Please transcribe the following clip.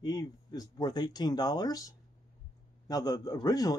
He is worth $18. Now, the original